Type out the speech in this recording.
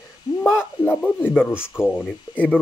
Ma la battuta di Berlusconi, e